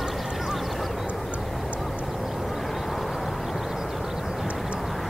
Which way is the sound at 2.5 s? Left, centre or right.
Centre.